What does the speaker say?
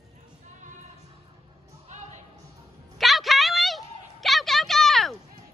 Go, Kaylee! Go, go, go!